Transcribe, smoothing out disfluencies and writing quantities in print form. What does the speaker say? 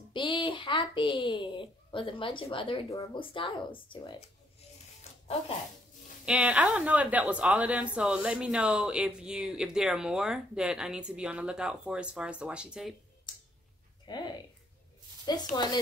Be happy, with a bunch of other adorable styles to it. Okay. And I don't know if that was all of them, so let me know if there are more that I need to be on the lookout for as far as the washi tape. Okay. This one